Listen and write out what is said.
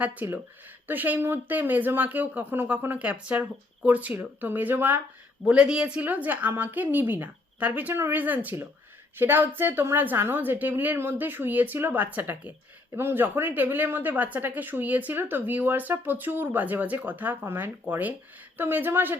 দেখাচ্ছিল। তো সেই মুহূর্তে মেজমাকেও কখনো কখনো ক্যাপচার করছিল। তো মেজমা বলে দিয়েছিল যে আমাকে নিবি না। তার পিছনে রিজন ছিল, সেটা হচ্ছে তোমরা জানো যে টেবিলের মধ্যে শুইয়েছিল বাচ্চাটাকে, এবং যখনই টেবিলের মধ্যে বাচ্চাটাকে শুইয়েছিল তো ভিউয়ার্সরা প্রচুর বাজে বাজে কথা কমেন্ট করে। তো মেজমা সেটা